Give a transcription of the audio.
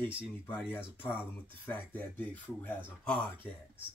In case anybody has a problem with the fact that Big Fruit has a podcast.